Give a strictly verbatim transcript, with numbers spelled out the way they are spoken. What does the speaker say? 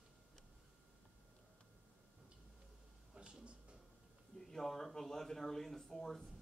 Questions? Y- Y'all are up eleven early in the fourth.